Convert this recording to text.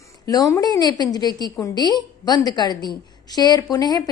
लोमड़ी ने पिंजरे की कुंडी बंद कर दी। शेर पुनः।